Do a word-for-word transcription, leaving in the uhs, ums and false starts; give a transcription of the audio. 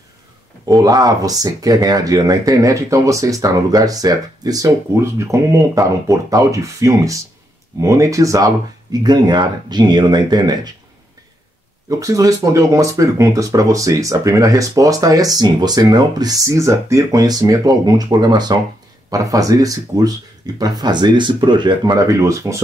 Olá, você quer ganhar dinheiro na internet? Então você está no lugar certo. Esse é o curso de como montar um portal de filmes, monetizá-lo e ganhar dinheiro na internet. Eu preciso responder algumas perguntas para vocês. A primeira resposta é sim, você não precisa ter conhecimento algum de programação para fazer esse curso e para fazer esse projeto maravilhoso funcionar.